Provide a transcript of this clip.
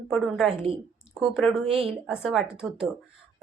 पडून राहिली. खूप रडू येईल असं वाटत होतं.